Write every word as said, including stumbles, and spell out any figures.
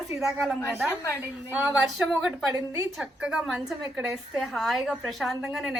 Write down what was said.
శీతాకాలం కదా, ఆ, వర్షం ఒకటి పడింది. చక్కగా మంచం ఇక్కడ వేస్తే హాయిగా ప్రశాంతంగా నేను.